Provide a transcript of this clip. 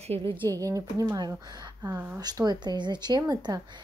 Людей. Я не понимаю, что это и зачем это.